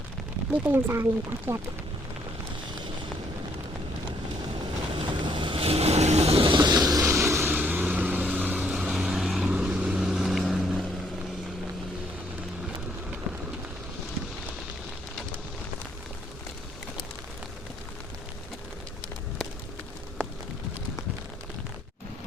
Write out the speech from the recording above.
Dito yung sa amin, paakyat.